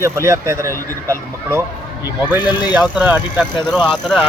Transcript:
ಬಲಿಯಾಗ್ತಾ ಇದ್ದಾರೆ ಈಗಿನ ಕಾಲದ ಮಕ್ಕಳು. ಈ ಮೊಬೈಲಲ್ಲಿ ಯಾವ ಥರ ಅಡಿಕ್ಟ್ ಆಗ್ತಾ ಇದ್ದಾರೋ ಆ ಥರ.